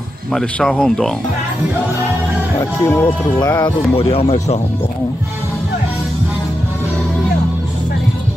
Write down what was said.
Marechal Rondon. Aqui no outro lado, Memorial Marechal Rondon.